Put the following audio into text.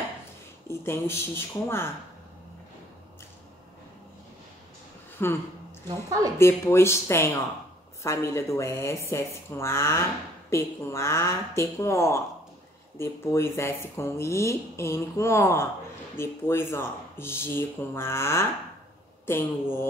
E tem o X com A. Não falei. Depois tem, ó, família do S, S com A, P com A, T com O. Depois S com I, N com O. Depois, ó, G com A, tem o